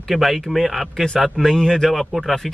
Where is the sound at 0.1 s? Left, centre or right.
Centre.